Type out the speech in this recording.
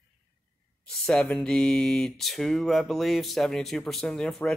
72, I believe, 72% of the infrared.